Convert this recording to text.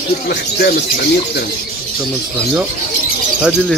Couple خدامه 700 درهم. ثمن 700. هذه اللي.